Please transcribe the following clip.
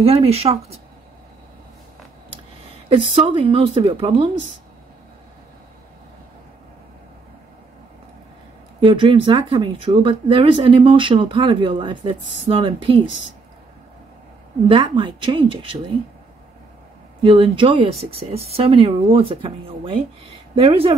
You're going to be shocked. It's solving most of your problems. Your dreams are coming true, but there is an emotional part of your life that's not in peace. That might change, actually. You'll enjoy your success. So many rewards are coming your way. There is a